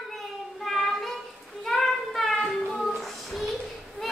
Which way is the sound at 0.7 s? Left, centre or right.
Centre.